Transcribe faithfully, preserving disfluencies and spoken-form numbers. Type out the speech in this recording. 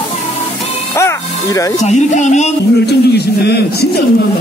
아! 이란. 자, 이렇게 하면 너무 열정적이신데 진짜 못한다.